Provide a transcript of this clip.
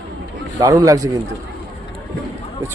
দারুণ লাগছে কিন্তু।